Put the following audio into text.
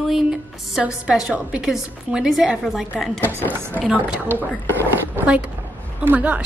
Feeling so special because when is it ever like that in Texas? In October. Like, oh my gosh.